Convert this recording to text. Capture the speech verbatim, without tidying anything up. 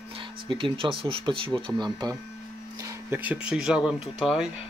Z biegiem czasu szpeciło tą lampę. Jak się przyjrzałem tutaj,